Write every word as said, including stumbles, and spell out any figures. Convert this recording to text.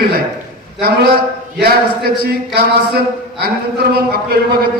आहे. त्यामुळं या रस्त्याची काम असेल आणि नंतर मग आपल्या विभागातील.